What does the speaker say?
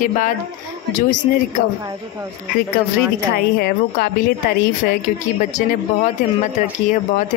के बाद जो इसने रिकवरी दिखाई है वो काबिल तारीफ़ है, क्योंकि बच्चे ने बहुत हिम्मत रखी है, बहुत।